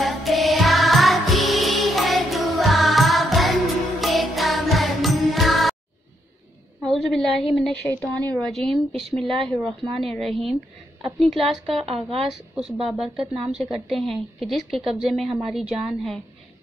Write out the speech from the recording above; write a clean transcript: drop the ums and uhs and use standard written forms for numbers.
पे आती है दुआ बन के तमन्ना। औज़ुबिल्लाहि मिनश्शैतानिर्रजीम, बिस्मिल्लाहिर्रहमानिर्रहीम। अपनी क्लास का आगाज़ उस बाबरकत नाम से करते हैं कि जिसके कब्ज़े में हमारी जान है।